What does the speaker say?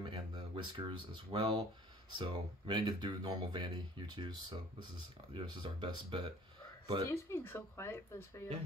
And the whiskers as well. So we didn't get to do normal Vanny Youtooz, so this is our best bet. But Steve's being so quiet for this video. Yeah,